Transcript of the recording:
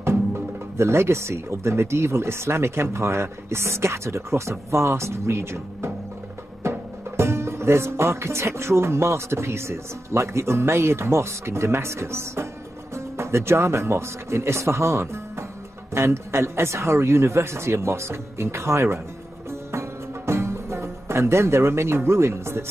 The legacy of the medieval Islamic Empire is scattered across a vast region. There's architectural masterpieces like the Umayyad Mosque in Damascus, the Jami' Mosque in Isfahan, and Al-Azhar University Mosque in Cairo. And then there are many ruins that